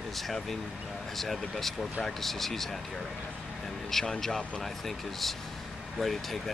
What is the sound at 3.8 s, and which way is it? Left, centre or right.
Speech, centre.